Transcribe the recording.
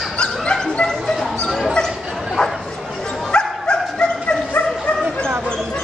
Che cavoli.